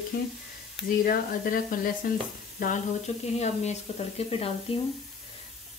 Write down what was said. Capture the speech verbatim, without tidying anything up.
देखें, ज़ीरा, अदरक और लहसुन लाल हो चुके हैं। अब मैं इसको तड़के पे डालती हूँ।